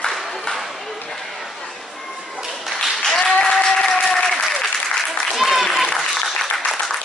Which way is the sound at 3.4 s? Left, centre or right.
Centre.